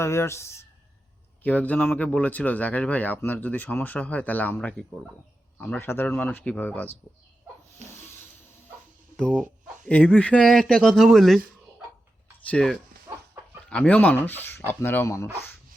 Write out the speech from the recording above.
Viewers, কেউ একজন আমাকে বলেছিল যে আকাশ ভাই, আপনার যদি সমস্যা হয় তাহলে আমরা কি করব, আমরা সাধারণ মানুষ কিভাবে বাঁচব? তো এই বিষয়ে একটা কথা বলি যে আমিও মানুষ, আপনারাও মানুষ।